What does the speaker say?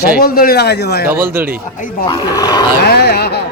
Double দড়ি লাগাইছে ভাই। ডবল দড়ি। এই বাপ রে। হ্যাঁ।